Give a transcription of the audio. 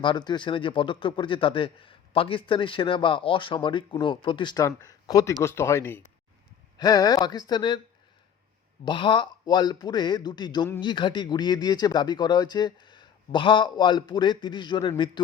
ভারতীয় সেনা যে পদক্ষেপ করেছে তাতে পাকিস্তানি সেনা বা অসামরিক কোনো প্রতিষ্ঠান ক্ষতিগ্রস্ত হয়নি। হ্যাঁ, পাকিস্তানের বাহাওয়ালপুরে দুটি জঙ্গি ঘাঁটি গুড়িয়ে দিয়েছে দাবি করা হয়েছে। বাহাওয়ালপুরে 30 জনের মৃত্যু।